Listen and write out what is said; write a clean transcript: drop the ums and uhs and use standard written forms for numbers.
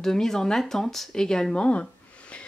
De mise en attente également.